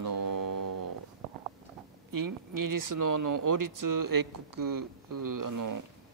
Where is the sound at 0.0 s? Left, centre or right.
Right.